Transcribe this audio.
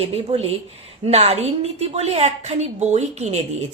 দেবে বলে নারীর নীতি বলে একখানি বই কিনে দিয়েছে।